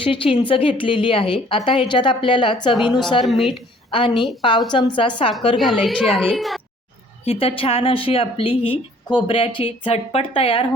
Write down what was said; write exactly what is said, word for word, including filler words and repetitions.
चिंच घेतलेली आहे. आता ह्याच्यात आपल्याला चवीनुसार मीठ आणि पाव चमचा साखर घालायची आहे. ही तर छान अशी आपली ही खोबऱ्याची झटपट तयार.